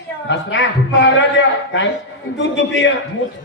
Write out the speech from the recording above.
दसरा. महाराजा. काय? दूध पिया. मूत.